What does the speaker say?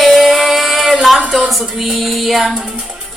ล้ำจนสุดเวียง